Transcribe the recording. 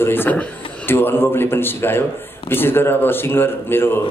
रहेछ, त्यो अनुभवले पनि सिकायो। विशेष गरेर अब सिङ्गर मेरो।